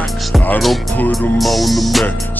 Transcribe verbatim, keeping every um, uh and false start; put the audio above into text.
I don't put 'em on the map.